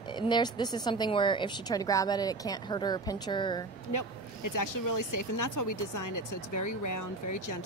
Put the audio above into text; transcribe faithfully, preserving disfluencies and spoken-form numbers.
And there's this is something where if she tried to grab at it, it can't hurt her or pinch her. Or... Nope. It's actually really safe, and that's why we designed it so it's very round, very gentle.